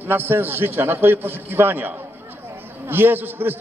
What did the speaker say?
Na sens życia, na twoje poszukiwania. Jezus Chrystus.